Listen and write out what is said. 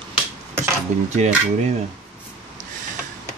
Чтобы не терять время.